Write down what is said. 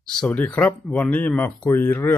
สวัสดีครับ วันนี้มาคุยเรื่อง